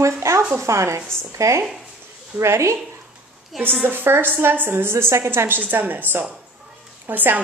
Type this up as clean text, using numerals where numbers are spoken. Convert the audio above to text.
With Alphaphonics, okay? Ready? Yeah. This is the first lesson. This is the second time she's done this. So, what sound